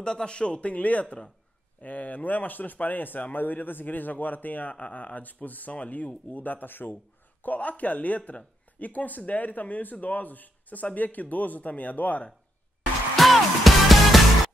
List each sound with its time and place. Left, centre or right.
0.0 s a man's voice: left
4.7 s speech: left
7.4 s speech: left
13.1 s music: centre